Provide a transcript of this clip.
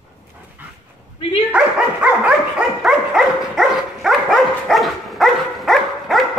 Right here.